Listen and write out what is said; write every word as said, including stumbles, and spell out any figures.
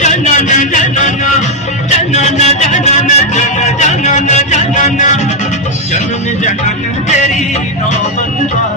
जनन जनन जनन जनन जनन जनन जनन जनन तेरी नौबत।